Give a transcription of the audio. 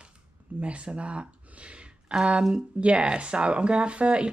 Mess of that. Yeah, so I'm going to have 30